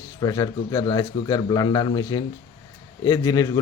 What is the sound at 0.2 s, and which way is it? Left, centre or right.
A man's voice, centre.